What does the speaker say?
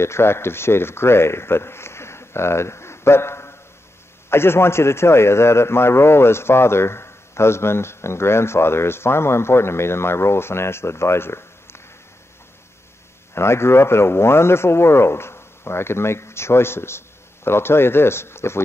Attractive shade of gray. But I just want you to tell you that my role as father, husband, and grandfather is far more important to me than my role of financial advisor. And I grew up in a wonderful world where I could make choices. But I'll tell you this, if we